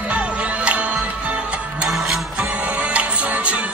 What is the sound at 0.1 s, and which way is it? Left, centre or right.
Music, right.